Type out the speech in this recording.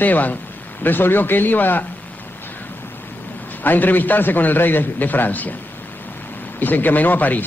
Esteban resolvió que él iba a entrevistarse con el rey de Francia y se encaminó a París.